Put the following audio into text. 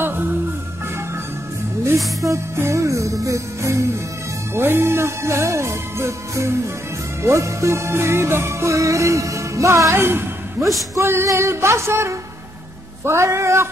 أقول لسه الطيور بتطير والنحلات بتطير والطفل ضحكه يرن، مع إن مش كل البشر فرح.